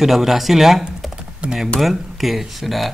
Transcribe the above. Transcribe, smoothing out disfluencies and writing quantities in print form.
Sudah berhasil ya. Enable. Oke, sudah.